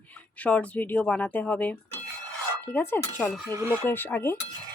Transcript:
Shorts video বানাতে হবে, ঠিক আছে? চলো এগুলোকে আগে।